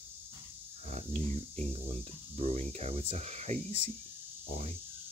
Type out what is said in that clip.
New England Brewing Co. It's a hazy IPA.